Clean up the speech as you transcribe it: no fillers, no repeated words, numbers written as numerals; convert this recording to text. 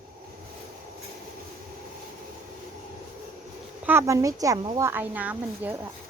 ภาพมันไม่แจ่มเพราะว่าไอ้น้ำมันเยอะอะ